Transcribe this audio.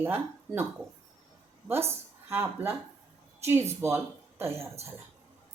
नको. बस, हा आपला चीज बॉल तयार झाला.